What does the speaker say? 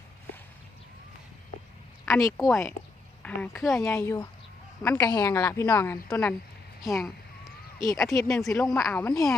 อันนี้กล้วย เครือใหญ่อยู่ มันก็แห้งละพี่น้องอันตัวนั้นแห้ง อีกอาทิตย์หนึ่งสิลงมาเอามันแห้ง